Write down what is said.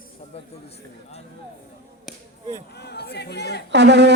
আবারও।